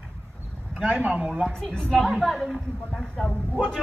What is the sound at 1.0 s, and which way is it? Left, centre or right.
Speech, centre.